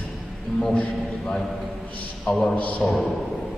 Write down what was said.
Emotions like our sorrow.